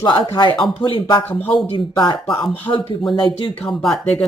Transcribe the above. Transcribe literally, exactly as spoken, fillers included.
Like, okay, I'm pulling back, I'm holding back, but I'm hoping when they do come back, they're gonna